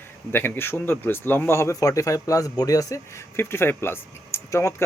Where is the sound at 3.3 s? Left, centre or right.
Left.